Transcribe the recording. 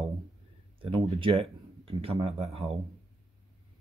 Then all the jet can come out that hole.